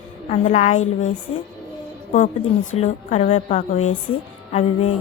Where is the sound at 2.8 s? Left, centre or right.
Left.